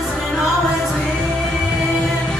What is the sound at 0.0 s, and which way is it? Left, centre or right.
Music, centre.